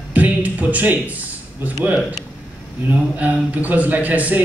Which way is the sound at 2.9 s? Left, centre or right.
Right.